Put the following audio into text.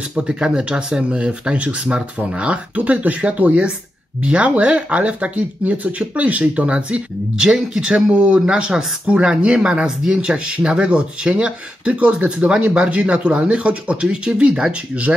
spotykane czasem w tańszych smartfonach. Tutaj to światło jest białe, ale w takiej nieco cieplejszej tonacji, dzięki czemu nasza skóra nie ma na zdjęciach sinawego odcienia, tylko zdecydowanie bardziej naturalny, choć oczywiście widać, że